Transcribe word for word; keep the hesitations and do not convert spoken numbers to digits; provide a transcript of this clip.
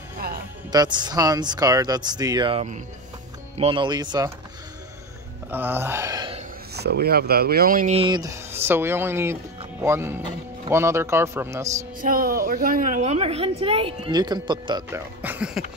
Oh. That's Hans' car. That's the um, Mona Lisa. Uh, so we have that. We only need. So we only need one one other car from this. So we're going on a Walmart hunt today? You can put that down.